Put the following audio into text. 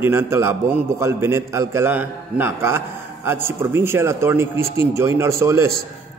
Ferdinand Talabong, Bukal Benet Alcala Naka at si Provincial Attorney Christine Joy Narsoles.